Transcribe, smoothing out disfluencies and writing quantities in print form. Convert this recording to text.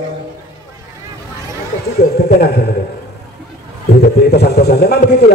Juga, gentenan sebenarnya. Jadi, tosan-tosan. Memang begitu.